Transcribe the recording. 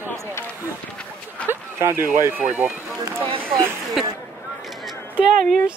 Trying to do the wave for you, boy. Damn, you're